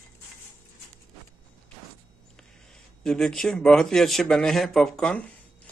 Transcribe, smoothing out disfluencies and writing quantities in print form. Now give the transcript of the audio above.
ये देखिए बहुत ही अच्छे बने हैं पॉपकॉर्न।